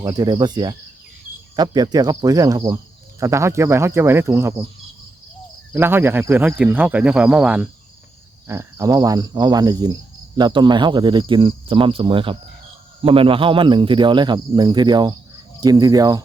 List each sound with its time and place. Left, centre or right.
0.0 s speech: centre
5.7 s speech: centre